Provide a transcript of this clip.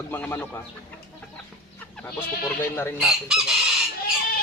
Mga manok ha. Tapos pupurgahin na rin natin ito.